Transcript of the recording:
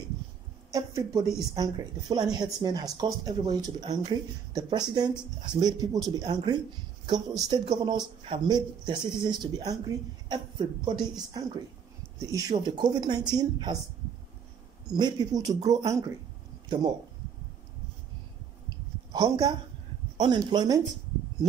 Everybody is angry. The Fulani herdsmen has caused everybody to be angry. The president has made people to be angry. State governors have made their citizens to be angry. Everybody is angry. The issue of the COVID-19 has made people to grow angry the more. Hunger, unemployment, no.